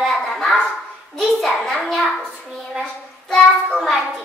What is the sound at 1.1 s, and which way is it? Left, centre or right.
Hands, centre.